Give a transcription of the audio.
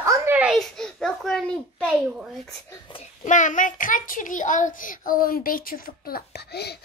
De andere is welke er niet bij hoort. Maar ik ga het jullie al een beetje verklappen.